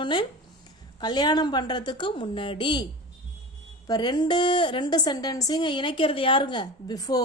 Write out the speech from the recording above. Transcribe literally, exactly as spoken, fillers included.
கல்யாணம் பண்ணுறதுக்கு முன்னாடி. இப்போ ரெண்டு ரெண்டு சென்டென்ஸையும் இணைக்கிறது யாருங்க? பிஃபோர்.